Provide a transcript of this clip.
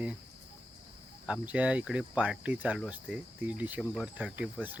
आमच्या इकडे पार्टी चालू असते 30 डिसेंबर 31.